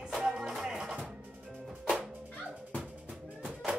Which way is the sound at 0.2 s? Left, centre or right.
Centre.